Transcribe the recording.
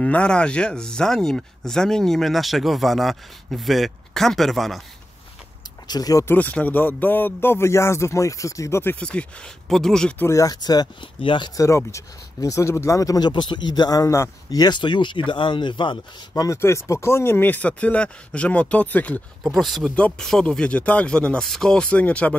Na razie, zanim zamienimy naszego vana w campervana, czyli takiego turystycznego do wyjazdów moich wszystkich, do tych wszystkich podróży, które ja chcę robić. Więc to będzie, dla mnie to będzie po prostu idealna, jest to już idealny van. Mamy tutaj spokojnie miejsca tyle, że motocykl po prostu sobie do przodu wjedzie tak, żadne na skosy, nie trzeba.